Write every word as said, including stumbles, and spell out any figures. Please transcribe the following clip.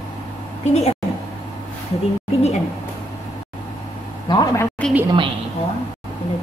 Kích điện. Thử tìm kích điện. Nó lại bán kích điện cho mẹ. Có.